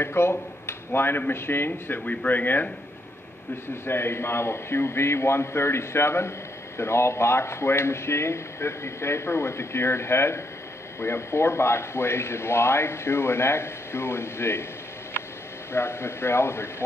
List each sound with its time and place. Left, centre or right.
0.0 s a man's voice: left
1.7 s speech: left
3.8 s speech: left
15.7 s speech: left